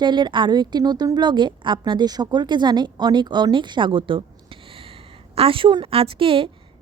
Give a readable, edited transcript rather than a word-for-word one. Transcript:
স্টাইলের আরও একটি নতুন ব্লগে আপনাদের সকলকে জানাই অনেক অনেক স্বাগত। আসুন আজকে।